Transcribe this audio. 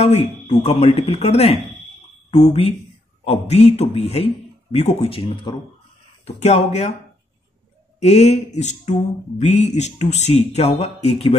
गई, 2 का मल्टीपल कर दें 2b, और b तो b है ही, b को कोई चेंज मत करो। तो क्या हो गया, a is to b is to c, क्या होगा, a की।